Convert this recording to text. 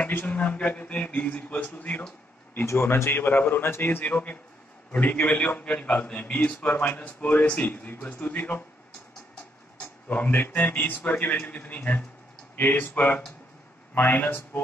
Condition में हम क्या कहते हैं, d is equal to 0, d जो होना चाहिए बराबर होना चाहिए 0 के। तो d की वैल्यू हम क्या निकालते हैं, b square minus 4ac is equal to 0। तो हम देखते हैं b square की वैल्यू कितनी है, k square minus 4।